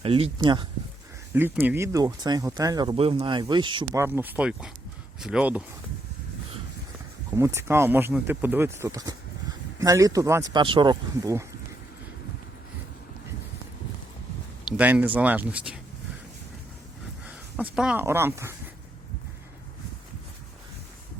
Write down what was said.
Літнє відео: цей готель робив найвищу барну стойку з льоду. Кому цікаво, можна йти подивитися, то так. На літо 21 року було. День Незалежності. А справа Оранта.